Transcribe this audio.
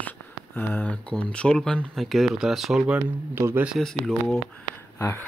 Con Solvan. Hay que derrotar a Solvan dos veces y luego a